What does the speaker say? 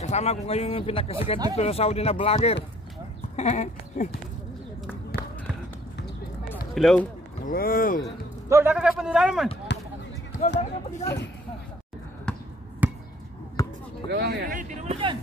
Kasama ko ngayon yung pinakasikat dito sa Saudi na vlogger. Hello. Hello. Tol, daka kayo pandilalim man. Tol, daka kayo pandilalim.